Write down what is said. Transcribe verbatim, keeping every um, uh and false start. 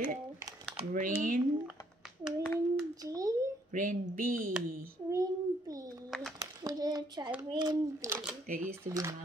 Rain. Rain G. Rain B. Rain B. We're gonna try Rain B. That used to be.